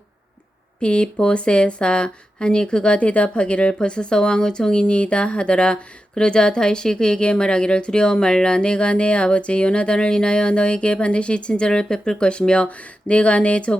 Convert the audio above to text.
므비보셋아 하니 그가 대답하기를 보소서 왕의 종이니이다 하더라. 그러자 다윗이 그에게 말하기를 두려워 말라. 내가 내 아버지 요나단을 인하여 너에게 반드시 친절을 베풀 것이며 내가 내